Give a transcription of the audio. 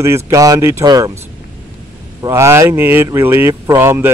These Gandhi terms. For I need relief from